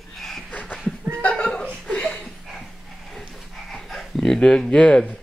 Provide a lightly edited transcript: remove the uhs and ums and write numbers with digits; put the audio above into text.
You did good.